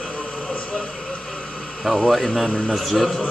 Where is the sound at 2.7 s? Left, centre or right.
Centre.